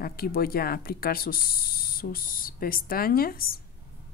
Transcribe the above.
Aquí voy a aplicar sus pestañas.